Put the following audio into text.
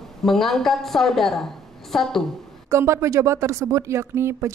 Mengangkat saudara 1. Keempat pejabat tersebut yakni